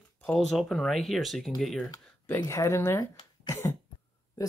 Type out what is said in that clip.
Pulls open right here so you can get your big head in there. This